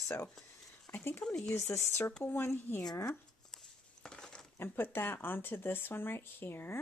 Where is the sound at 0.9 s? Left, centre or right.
Left.